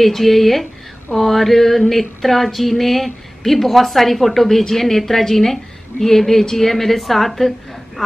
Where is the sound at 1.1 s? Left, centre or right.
Centre.